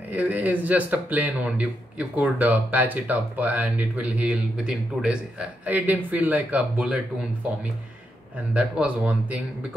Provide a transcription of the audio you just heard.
It's just a plain wound. You could patch it up and it will heal within 2 days. It didn't feel like a bullet wound for me, and that was one thing.